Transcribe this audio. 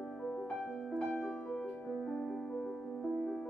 (no speech)